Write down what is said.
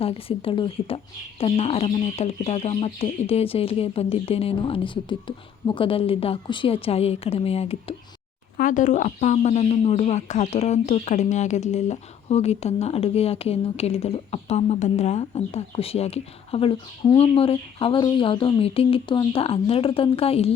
ಸಾಗಿಸಿದ್ದಳು ಹಿತ. ತನ್ನ ಅರಮನೆ ತಲುಪಿದಾಗ ಮತ್ತೆ ಇದೇ ಜೈಲಿಗೆ ಬಂದಿದ್ದೇನೇನೋ ಅನಿಸುತ್ತಿತ್ತು. ಮುಖದಲ್ಲಿದ್ದ ಖುಷಿಯ ಛಾಯೆ ಕಡಿಮೆಯಾಗಿತ್ತು. ಆದರೂ ಅಪ್ಪ ಅಮ್ಮನನ್ನು ನೋಡುವ ಕಾತುರ ಅಂತೂ ಕಡಿಮೆಯಾಗಿರಲಿಲ್ಲ. ಹೋಗಿ ತನ್ನ ಅಡುಗೆಯಾಕೆಯನ್ನು ಕೇಳಿದಳು, ಅಪ್ಪ ಅಮ್ಮ ಬಂದ್ರಾ ಅಂತ ಖುಷಿಯಾಗಿ. ಅವಳು ಹ್ಞೂ ಅಮ್ಮೋರೆ, ಅವರು ಯಾವುದೋ ಮೀಟಿಂಗ್ ಇತ್ತು ಅಂತ 12ರ ತನಕ ಇಲ್ಲೇ.